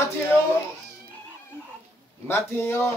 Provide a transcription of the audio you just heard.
Maten an, maten an.